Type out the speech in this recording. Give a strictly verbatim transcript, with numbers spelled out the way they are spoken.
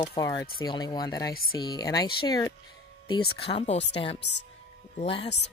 So far, it's the only one that I see. And I shared these combo stamps last